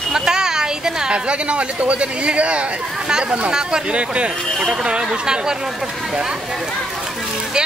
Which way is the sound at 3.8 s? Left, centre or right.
Right.